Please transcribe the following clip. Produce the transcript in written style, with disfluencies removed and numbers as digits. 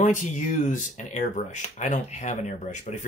Going to use an airbrush. I don't have an airbrush, but if